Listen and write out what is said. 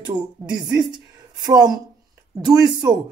To desist from doing so.